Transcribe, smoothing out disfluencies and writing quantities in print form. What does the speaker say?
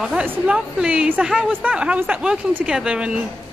That's lovely. So how was that? How was that working together and?